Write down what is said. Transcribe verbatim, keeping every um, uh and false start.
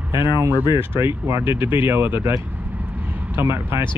Down there on Revere Street where I did the video the other day, talking about the passing.